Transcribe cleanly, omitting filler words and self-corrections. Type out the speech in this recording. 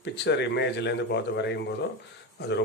Picture இமேஜ்லேருந்து பார்த்து வரையும் போதும் அது ரொம்ப.